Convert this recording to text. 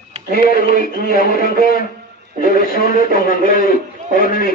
Clear wngwi wngya wngwi thangkha, jodi sound tongkha hwnkhe oro nini.